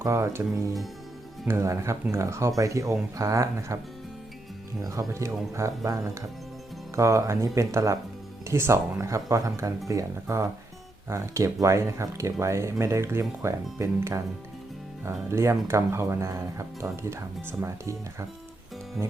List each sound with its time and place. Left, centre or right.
0.0 s speech: right
4.8 s speech: right